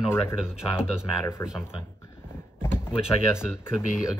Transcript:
Record as a child does matter for something, which I guess it could be a